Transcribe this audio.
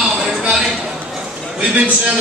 Everybody. We've been selling.